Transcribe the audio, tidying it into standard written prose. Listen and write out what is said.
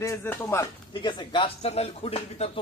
যে তোমার ঠিক আছে গাছটা নাইল খুঁটির ভিতর।